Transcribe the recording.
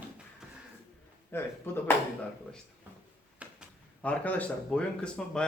Evet, bu da böyleydi arkadaşlar. Arkadaşlar, boyun kısmı bayağı